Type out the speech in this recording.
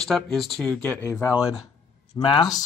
Step is to get a valid mass.